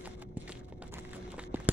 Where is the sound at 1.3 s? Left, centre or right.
Centre.